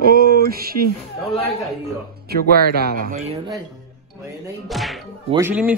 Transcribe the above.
Oxi. Então larga aí, ó. Deixa eu guardar lá. Amanhã nós embala. Hoje ele me